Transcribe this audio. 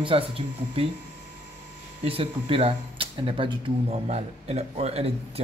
Ça, c'est une poupée. Et cette poupée-là, elle n'est pas du tout normale. Elle est